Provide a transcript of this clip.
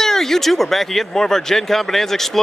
There, YouTube, we're back again for more of our Gen Con Bonanza Xplode.